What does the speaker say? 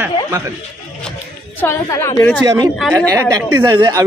মা কালী। চলো তাহলে। পেরেছি আমি। একটা ট্যাকটিস আছে।